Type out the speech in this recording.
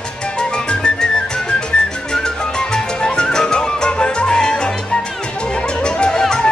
Se te rompe el vestido.